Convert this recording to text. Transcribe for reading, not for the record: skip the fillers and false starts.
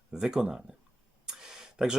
Wykonany. Także